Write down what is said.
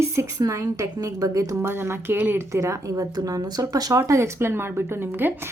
6-9 technique ಬಗ್ಗೆ ತುಂಬ ಜನ ಕೇಳಿರ್ತೀರ. ಇವತ್ತು ನಾನು ಸ್ವಲ್ಪ ಶಾರ್ಟಾಗಿ ಎಕ್ಸ್ಪ್ಲೇನ್ ಮಾಡಿಬಿಟ್ಟು ನಿಮಗೆ.